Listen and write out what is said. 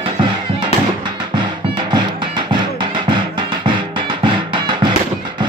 (no speech)